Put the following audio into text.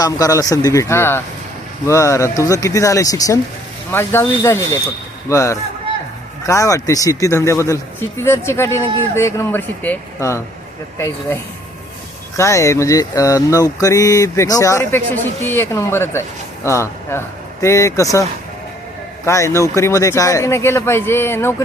काम करायला संधी भेटली. हा. बरं, तुझं किती झालंय शिक्षण? माझी दहावी झालेली आहे फक्त. बर, काय वाटते शेती धंद्याबद्दल? शेती जर चिकाटीनं केली तर एक नंबर शेती आहे. त्यात काहीच नाही. काय आहे म्हणजे नोकरीपेक्षा? नोकरीपेक्षा शेती एक नंबरच आहे. हा. ते कसं काय नोकरीमध्ये काय? चिकाटीनं केलं पाहिजे नोकरी.